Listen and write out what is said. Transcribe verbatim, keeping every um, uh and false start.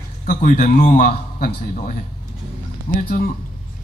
Ka kui dan nu ma kan sei do he ni chun.